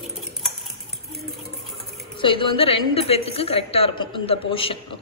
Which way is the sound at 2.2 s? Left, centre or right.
Centre.